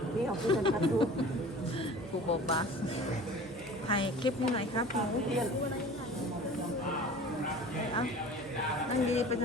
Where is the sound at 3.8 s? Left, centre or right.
Centre.